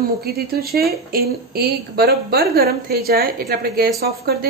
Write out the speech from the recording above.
મૂકી દીધું છે. એ બરોબર ગરમ થઈ જાય એટલે આપણે ગેસ ઓફ કરી.